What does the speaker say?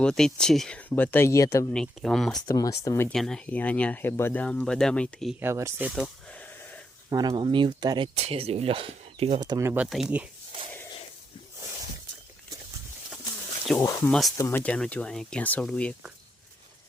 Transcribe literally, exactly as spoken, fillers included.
ગોતી જ છે, બતાવીએ તમને કેવા મસ્ત મસ્ત મજાના છે. અહીંયા છે બદામ, બદામ થઈ આ વર્ષે તો મારા મમ્મી ઉતારે જ છે. જોઈ લો, જો તમને બતાવીએ. જો મસ્ત મજાનું, જો અહીંયા ક્યાં એક.